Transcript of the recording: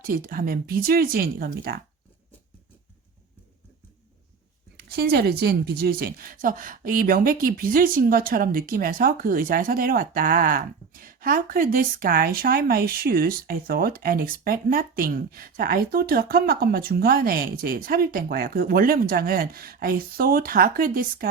하면 빚을 진 이겁니다. 신세를 진, 빚을 진. 그래서 이 명백히 빚을 진 것처럼 느끼면서 그 의자에서 내려왔다. How could this guy shine my shoes, I thought, and expect nothing. 자, I thought가 컴마 컴마 중간에 이제 삽입된 거예요. 그 원래 문장은 I thought how could this guy